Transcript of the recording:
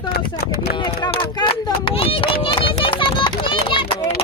Que viene trabajando mucho. ¿De quién es esa botella?